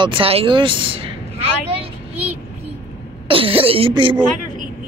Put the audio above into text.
Tigers? Tigers eat people. They eat people? Tigers eat.